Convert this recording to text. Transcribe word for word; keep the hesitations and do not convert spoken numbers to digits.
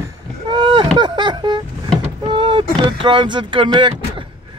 The Transit Connect.